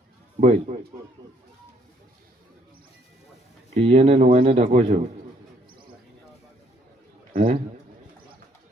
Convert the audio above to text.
બોલ કે એને નો એને ડખો છો, હે?